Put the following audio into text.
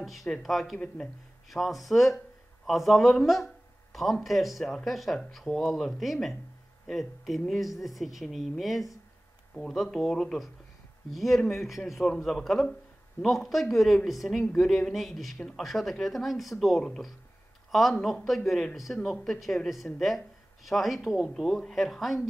Kişileri takip etme şansı azalır mı? Tam tersi arkadaşlar, çoğalır değil mi? Evet, Denizli seçeneğimiz burada doğrudur. 23. sorumuza bakalım. Nokta görevlisinin görevine ilişkin aşağıdakilerden hangisi doğrudur? A. Nokta görevlisi nokta çevresinde şahit olduğu herhangi